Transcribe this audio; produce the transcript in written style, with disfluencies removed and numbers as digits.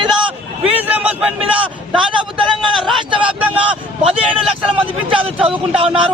మీద, fee reimbursement మీద దాదాపు తెలంగాణ రాష్ట్ర వ్యాప్తంగా 15 లక్షల మంది విద్యార్థులు చదువుకుంటా ఉన్నారు.